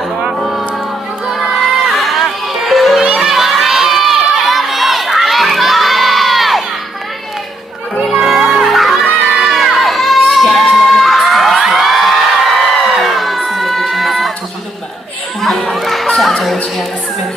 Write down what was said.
시간이 지나면 찾아오지 않았으면.